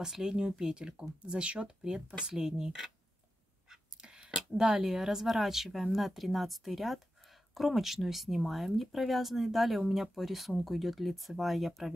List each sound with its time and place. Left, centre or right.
0.0 s speech: centre
3.6 s a sound: centre
4.6 s speech: centre